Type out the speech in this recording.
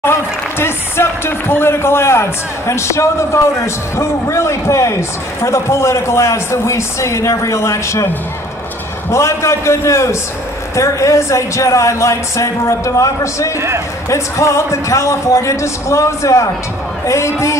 Of deceptive political ads and show the voters who really pays for the political ads that we see in every election. Well, I've got good news. There is a Jedi lightsaber of democracy. It's called the California Disclose Act, AB.